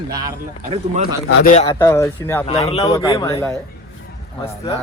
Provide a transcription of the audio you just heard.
अरे, तुम्हाला सांगतो. अरे, आता हर्षीने आपला intro नारळावर game आहे. काढलेला आहे. मस्त.